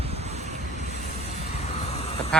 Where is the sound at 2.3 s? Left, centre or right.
Centre.